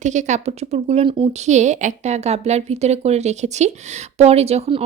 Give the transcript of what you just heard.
থেকে কাপড় চোপড়গুলো উঠিয়ে একটা গাবলার ভিতরে করে রেখেছি। পরে যখন